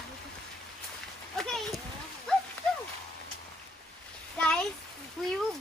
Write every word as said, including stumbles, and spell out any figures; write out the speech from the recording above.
Okay, let's go. Guys, we will.